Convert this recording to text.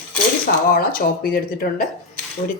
ഒരു സവാള ചോപ്പ് ചെയ്തെടുത്തിട്ടുണ്ട്. ഒരു